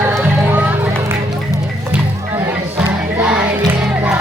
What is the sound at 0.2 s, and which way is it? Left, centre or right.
Music, right.